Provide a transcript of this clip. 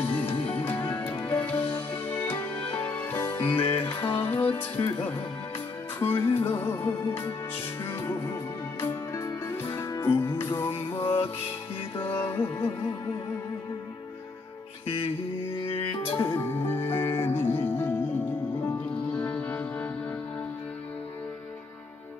내 하트라 불러주오. 울 엄마 기다릴 테니.